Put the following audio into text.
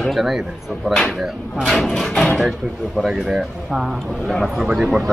ಚೆನ್ನಾಗಿದೆ, ಸೂಪರ್ ಆಗಿದೆ, taste super ಆಗಿದೆ. ಮೊಸರು ಬಜ್ಜಿ ಕೊಡ್ತಾರೆ.